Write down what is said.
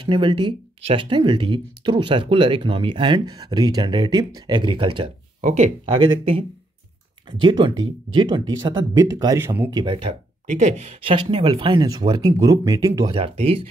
Sustainability through circular economy and regenerative agriculture. Okay, आगे देखते हैं। G20 सतत वित्त कार्य समूह की बैठक, ठीक है, sustainable finance working group meeting 2023।